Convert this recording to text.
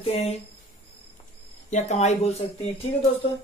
हैं या कमाई बोल सकते हैं। ठीक है दोस्तों।